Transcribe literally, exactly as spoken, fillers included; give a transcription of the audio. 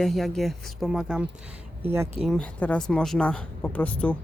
Jak je wspomagam i jak im teraz można po prostu.